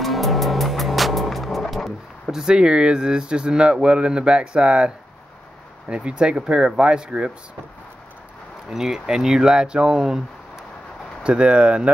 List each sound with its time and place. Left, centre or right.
0.0 s music: centre
2.3 s speech: centre
8.6 s speech: centre
11.2 s speech: centre